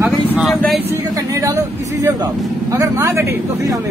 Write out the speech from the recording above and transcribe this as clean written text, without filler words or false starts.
अगर इसी से उड़ाई, इसी के कन्ने डालो, इसी से उड़ाओ, अगर ना कटे तो फिर हमें।